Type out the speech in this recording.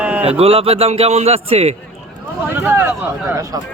গোলাপের দাম কেমন যাচ্ছে?